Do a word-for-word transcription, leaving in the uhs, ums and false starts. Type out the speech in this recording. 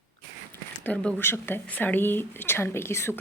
तर बघू शकताय, साडी छानपैकी सुक.